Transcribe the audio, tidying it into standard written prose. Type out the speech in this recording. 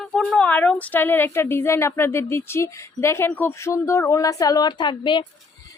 সম্পূর্ণ আড়ং স্টাইলের একটা ডিজাইন আপনাদের দিচ্ছি। দেখেন খুব সুন্দর ওড়না সালোয়ার থাকবে।